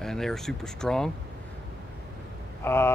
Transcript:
And they are super strong.